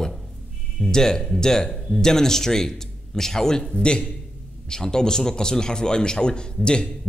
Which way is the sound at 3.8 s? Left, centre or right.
Left.